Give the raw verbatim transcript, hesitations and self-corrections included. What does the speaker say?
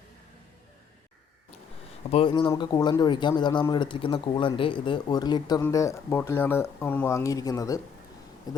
അപ്പോൾ ഇനി നമുക്ക് കൂളന്റ് ഒഴിക്കാം. ഇതാണ് നമ്മൾ എടുത്തിരിക്കുന്ന കൂളന്റ്. ഇത് ഒരു ലിറ്ററിന്റെ ബോട്ടിലാണ് നമ്മൾ വാങ്ങിയിരിക്കുന്നത്. ഇത്.